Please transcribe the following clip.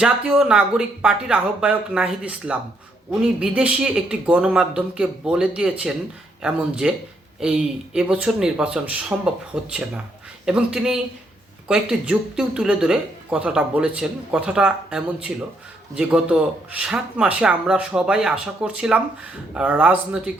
জাতীয় নাগরিক পার্টির আহ্বায়ক নাহিদ ইসলাম উনি বিদেশি একটি গণমাধ্যমকে বলে দিয়েছেন এমন যে এই এবছর নির্বাচন সম্ভব হচ্ছে না, এবং তিনি কয়েকটি যুক্তিও তুলে ধরে কথাটা বলেছেন। কথাটা এমন ছিল যে গত 7 মাসে আমরা সবাই আশা করছিলাম রাজনৈতিক